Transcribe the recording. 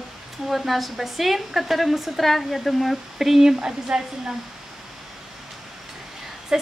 Вот наш бассейн, который мы с утра, я думаю, примем обязательно.